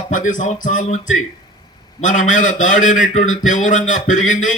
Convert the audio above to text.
10 సంవత్సరాల నుంచి మన మీద దాడి అనేటువంటి తీవ్రంగా పెరిగింది.